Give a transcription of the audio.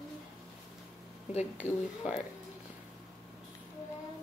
The gooey part.